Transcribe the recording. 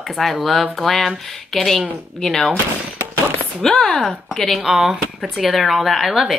Because I love glam, getting, you know, whoops, getting all put together and all that. I love it.